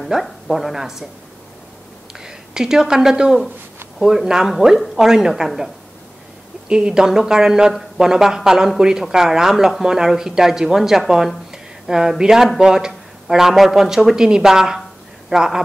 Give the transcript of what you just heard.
বৰ্ণনা আছে। তৃতীয় কাণ্ডটো নাম হ'ল অৰণ্যকাণ্ড। এই দণ্ডকাৰণ্যত বনবাস পালন কৰি থকা ৰাম, লক্ষ্মণ আৰু সীতাৰ জীৱন যাপন, বিৰাট বধ, ৰামৰ পঞ্চৱতী নিবাস।